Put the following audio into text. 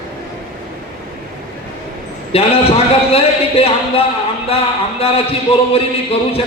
त्यांना सांगितलंय की ते आमदाराची बरोबरी मी करू शकत.